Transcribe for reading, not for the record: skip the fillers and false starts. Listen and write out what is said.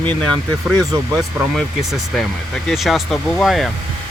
Заміни антифризу без промивки системи. Таке часто буває.